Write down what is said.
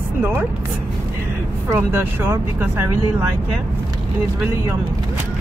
Snort from the shop because I really like it and it's really yummy.